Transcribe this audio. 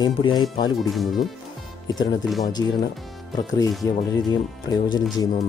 തേൻപൊടിയായി പാൽ കുടിക്കുന്നതും ഇത്തരണത്തിൽ വാജീകരണ പ്രക്രിയയ്ക്ക് വളരെയധികം പ്രയോജനം ചെയ്യുന്ന.